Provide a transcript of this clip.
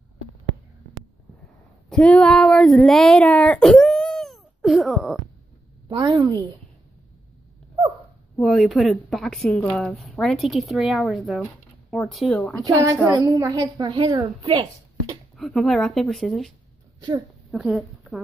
2 hours later. Finally. Whoa, you put a boxing glove. Why did it take you 3 hours though? Or 2? I can't tell. Because I couldn't move my hands. My hands are fist. Wanna play rock, paper, scissors? Sure. Okay, come on.